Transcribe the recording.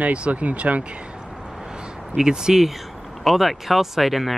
Nice looking chunk. You can see all that calcite in there.